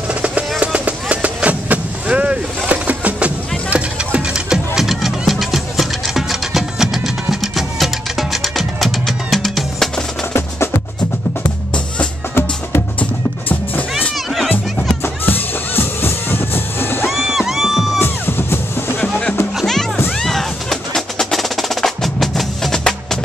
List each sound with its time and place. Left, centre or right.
0.1 s music: centre
0.7 s vehicle: centre
14.1 s music: centre
15.2 s music: left
17.0 s music: centre
18.0 s music: left
18.9 s music: centre